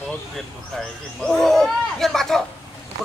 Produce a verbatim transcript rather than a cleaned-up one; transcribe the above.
बहुत पेट दुखाय कि। ओ, एहन बात छ।